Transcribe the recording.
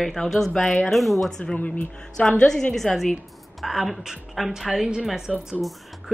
I'll just buy. I don't know what's wrong with me. So I'm just using this as a, I'm challenging myself to